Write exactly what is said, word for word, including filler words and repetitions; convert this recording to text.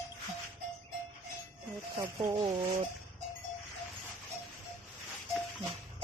รดข้าวโพด